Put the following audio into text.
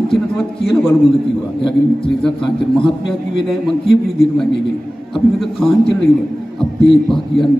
කාංචනටවත් කියලා බලමුද කිව්වා. එයාගේ මිත්‍රයෙක් කාංචන මහත්මයා කිව්වේ නෑ, මං කියපු විදිහටමයි මේ කියන්නේ. අපි මේක කාංචනට කිව්වා. අපේ එපා කියන්න.